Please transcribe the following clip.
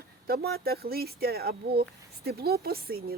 В томатах листя або стебло посиніло.